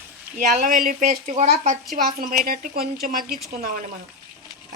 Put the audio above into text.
ఈ అల్లం వెల్లుల్లి పేస్ట్ కూడా పచ్చి వాసన పోయేటట్టు కొంచెం మగ్గించుకుందామండి మనం.